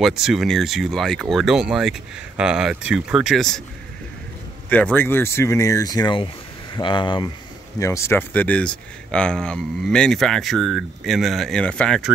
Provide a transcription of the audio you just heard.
What souvenirs you like or don't like to purchase. They have regular souvenirs, you know, stuff that is manufactured in a factory.